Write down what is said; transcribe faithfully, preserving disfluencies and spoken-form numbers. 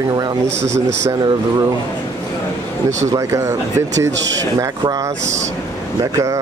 Around, this is in the center of the room. This is like a vintage Macross Mecha.